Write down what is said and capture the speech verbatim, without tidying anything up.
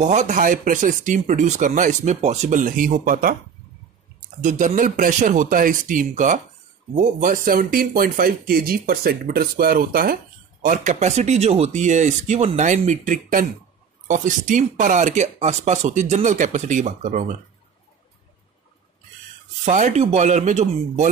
बहुत high pressure steam produce करना इसमें पॉसिबल नहीं हो पाता। जो जनरल प्रेशर होता है स्टीम का वो seventeen point five K G per centimetre square होता है और कैपेसिटी जो होती है इसकी वो nine metric ton of steam per hour के आसपास होती है। जनरल कैपेसिटी की बात कर रहा हूं मैं। Fire tube boiler में जो।